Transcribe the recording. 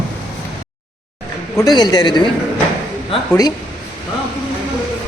कुठे गेलते अरे तुम्ही? पुढी.